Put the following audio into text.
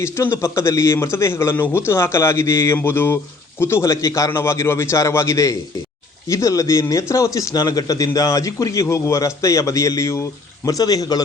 ಇಷ್ಟೊಂದು ಪಕ್ಕದಲ್ಲಿಯೇ ಮೃತದೇಹಗಳನ್ನು ಹೂತು ಹಾಕಲಾಗಿದೆ ಎಂಬುದು ಕುತೂಹಲಕ್ಕೆ ಕಾರಣವಾಗಿರುವ ವಿಚಾರವಾಗಿದೆ. ಇದಲ್ಲದೆ ನೇತ್ರಾವತಿ ಸ್ನಾನಘಟ್ಟದಿಂದ ಅಜಿಕುರಿಗೆ ಹೋಗುವ ರಸ್ತೆಯ ಬದಿಯಲ್ಲಿಯೂ ಮೃತದೇಹಗಳನ್ನು.